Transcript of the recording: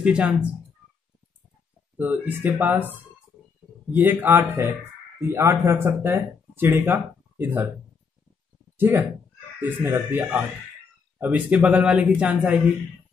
इसकी चांस, तो इसके पास ये एक 8 है, तो ये 8 रख सकता है चिड़ी का इधर, ठीक है। तो इसने रख दिया 8। अब इसके बगल वाले की चांस आएगी।